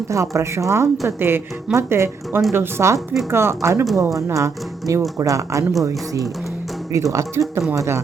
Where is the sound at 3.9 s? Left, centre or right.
Right.